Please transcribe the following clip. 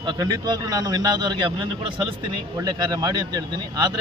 ಖಂಡಿತವಾಗ್ಲೂ ನಾನು ವಿನ್ನಾದವರಿಗೆ ಅಭಿನಂದನೆ ಕೂಡ ಸಲ್ಲಿಸ್ತೀನಿ, ಒಳ್ಳೆ ಕಾರ್ಯ ಮಾಡಿ ಅಂತ ಹೇಳ್ತೀನಿ. ಆದರೆ.